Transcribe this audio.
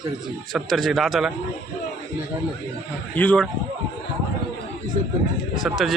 70चे. दाताला ही जोड 70ची.